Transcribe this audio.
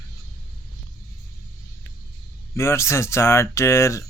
Viewers, চার্টের।